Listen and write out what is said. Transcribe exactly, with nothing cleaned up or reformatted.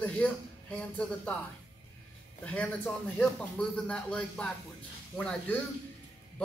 The hip, hand to the thigh. The hand that's on the hip, I'm moving that leg backwards. When I do,